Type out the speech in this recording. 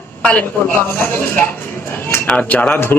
পালন করবো আমরা। আর যারা ধরুন।